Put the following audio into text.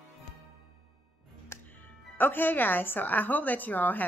Okay guys, so I hope that you all have